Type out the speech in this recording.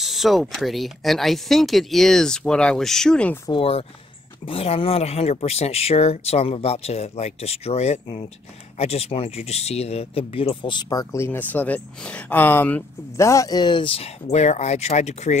So pretty, and I think it is what I was shooting for, but I'm not 100% sure, so I'm about to like destroy it, and I just wanted you to see the beautiful sparkliness of it. That is where I tried to create.